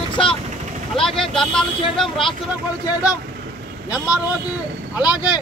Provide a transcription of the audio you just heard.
దీక్ష, అలాగే ధర్నాలు చేయడం, రాస్తారోకోలు చేయడం, ఎంఆర్ఓకి అలాగే.